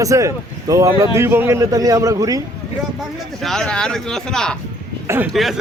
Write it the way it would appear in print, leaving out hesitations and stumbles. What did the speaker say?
আছে, তো আমরা দুই বঙ্গের নেতা নিয়ে আমরা ঘুরি। আরেকজন আছে না, ঠিক আছে।